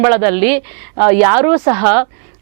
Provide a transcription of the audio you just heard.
ಕಂಬಳದಲ್ಲಿ ಯಾರೂ ಸಹ.